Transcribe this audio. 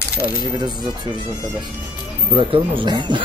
Sadece biraz uzatıyoruz o kadar. Bırakalım o zaman.